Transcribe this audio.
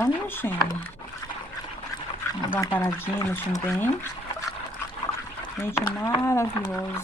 Mexendo. Dá uma paradinha, mexendo bem. Gente, é maravilhoso.